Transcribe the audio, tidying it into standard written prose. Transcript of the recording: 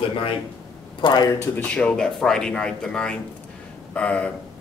The night prior to the show, that Friday night, the 9th.